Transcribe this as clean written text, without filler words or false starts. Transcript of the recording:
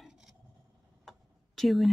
2 and